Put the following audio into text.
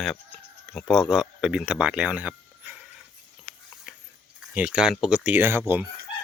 นะครับหลวงพ่อก็ไปบิณฑบาตแล้วนะครับ เหตุการณ์ปกตินะครับผม